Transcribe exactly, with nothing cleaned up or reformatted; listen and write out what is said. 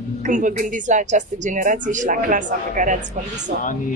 Când vă gândiți la această generație și la clasa pe care ați condus-o? Anii.